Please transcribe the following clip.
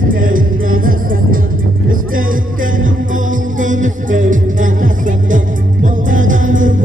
Көмүскэ.